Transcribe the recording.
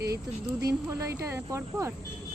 এই তো দুদিন হলো এটা পরপর।